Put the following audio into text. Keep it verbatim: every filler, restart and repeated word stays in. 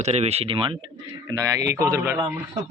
কবুতরের বেশি ডিমান্ড, কিন্তু আগে এই কবুতরগুলো।